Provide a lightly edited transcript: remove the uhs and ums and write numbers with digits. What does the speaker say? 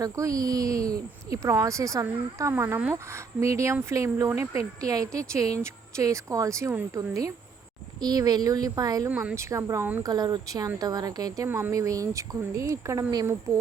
వరకు ఈ ప్రాసెస్ అంతా మనము మీడియం ఫ్లేమ్లోనే పెట్టి అయితే చేసుకోవాల్సి ఉంటుంది. ఈ వెల్లుల్లిపాయలు మంచిగా బ్రౌన్ కలర్ వచ్చేంత వరకు అయితే మమ్మీ వేయించుకుంది. ఇక్కడ మేము.